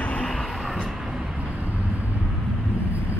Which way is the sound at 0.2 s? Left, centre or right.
Centre.